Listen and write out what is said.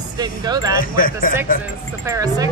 Didn't go that and went the sixes, the pair of sixes.